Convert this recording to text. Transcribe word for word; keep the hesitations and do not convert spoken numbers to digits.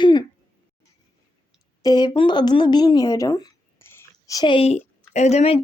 E, bunun adını bilmiyorum. Şey, ödeme.